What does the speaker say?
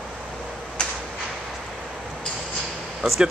Let's get